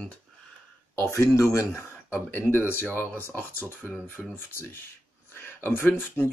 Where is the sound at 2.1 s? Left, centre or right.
Left.